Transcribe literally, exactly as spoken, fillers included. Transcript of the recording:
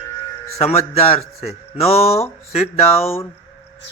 સમજદાર છે. No, sit down.